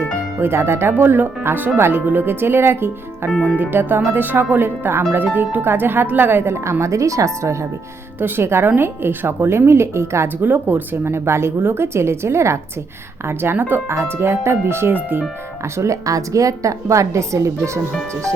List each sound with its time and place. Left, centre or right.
0.3 s speech: right
3.3 s speech: centre
3.6 s a woman's voice: right
10.4 s a woman's voice: right